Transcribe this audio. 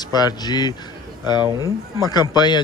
Parte de uma campanha.